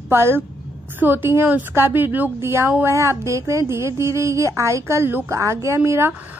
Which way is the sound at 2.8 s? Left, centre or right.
Right.